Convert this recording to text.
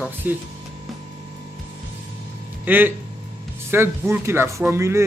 Sorcier. Et cette boule qu'il a formulée.